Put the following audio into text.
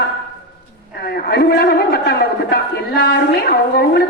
அலுவலகமும் 10ஆம் வகுப்பு தான். எல்லாருமே அவங்கவுங்களுக்கு.